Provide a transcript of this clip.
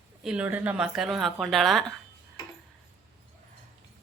ಇಲ್ಲಿ ನೋಡ್ರಿ, ನಮ್ಮ ಅಕ್ಕನೂ ಹಾಕೊಂಡಾಳ.